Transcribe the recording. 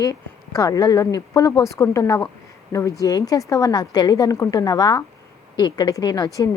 కళ్ళల్లో నిప్పులు పోసుకుంటున్నావు. నువ్వు ఏం చేస్తావో నాకు తెలియదు అనుకుంటున్నావా? ఇక్కడికి నేను వచ్చింది.